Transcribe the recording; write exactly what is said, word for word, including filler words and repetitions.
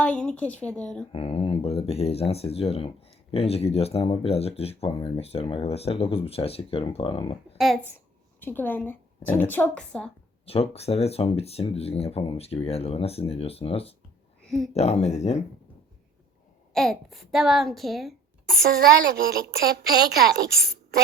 Yeni keşfediyorum. Hmm, burada bir heyecan seziyorum. Bir önceki videosuna ama birazcık düşük puan vermek istiyorum arkadaşlar. dokuz buçuğa çekiyorum puanımı. Evet. Çünkü ben de. Çünkü Evet. çok kısa. Çok kısa ve son bitişini düzgün yapamamış gibi geldi bana. Siz ne diyorsunuz? Devam edelim. Evet. Devam ki. Sizlerle birlikte P K X'de.